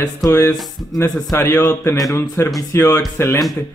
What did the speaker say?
Esto es necesario tener un servicio excelente.